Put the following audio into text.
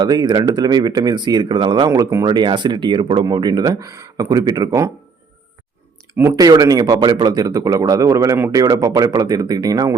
இது ரெண்டுத்துலையுமே vitamin C இருக்கிறதால தான் உங்களுக்கு முன்னாடி அசிடிட்டி ஏற்படும் அப்படின்றத குறிப்பிட்டிருக்கோம். முட்டையோட நீங்கள் பப்பாளி பழத்தை எடுத்துக்கொள்ளக்கூடாது. ஒருவேளை முட்டையோட பப்பாளி பழத்தை எடுத்துக்கிட்டிங்கன்னா.